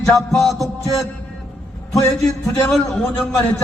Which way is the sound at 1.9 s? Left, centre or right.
Left.